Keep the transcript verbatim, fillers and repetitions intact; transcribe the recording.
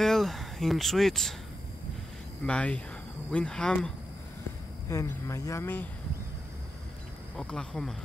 Inn Suites by Wyndham en Miami, Oklahoma.